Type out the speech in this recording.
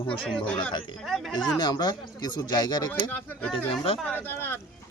হওয়ার সম্ভাবনা থাকে। এই জন্য আমরা কিছু জায়গা রেখে এটাকে আমরা।